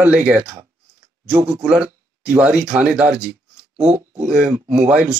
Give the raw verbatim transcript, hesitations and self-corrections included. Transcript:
ले गया था, जो कि कूलर तिवारी थानेदार जी वो मोबाइल।